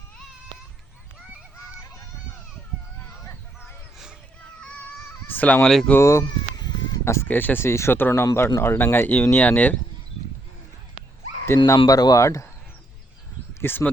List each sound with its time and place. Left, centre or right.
5.3 s speech: left
5.6 s speech: centre
6.0 s speech: left
7.3 s speech: left
11.4 s speech: left
11.9 s speech: left
13.5 s a sound: left